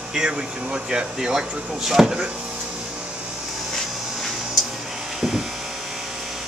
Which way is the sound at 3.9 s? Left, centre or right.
Centre.